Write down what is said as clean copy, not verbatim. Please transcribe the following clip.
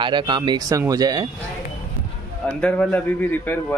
सारा काम एक संग हो जाए। अंदर वाला अभी भी रिपेयर हुआ।